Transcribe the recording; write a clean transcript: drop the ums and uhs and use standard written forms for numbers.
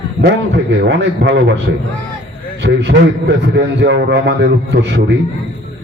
মন থেকে অনেক ভালোবাসে, সেই শহীদ প্রেসিডেন্ট জিয়াউর রহমানের উত্তরসূরি।